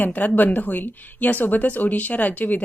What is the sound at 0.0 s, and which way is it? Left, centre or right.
Speech, left.